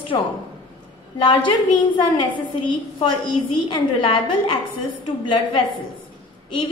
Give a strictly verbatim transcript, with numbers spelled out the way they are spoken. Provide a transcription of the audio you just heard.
Strong. Larger veins are necessary for easy and reliable access to blood vessels. A V.